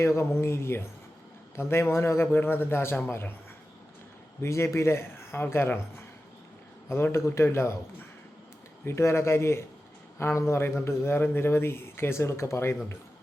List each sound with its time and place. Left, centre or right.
0.0 s speech: left
4.4 s speech: left
6.8 s speech: left
8.8 s speech: left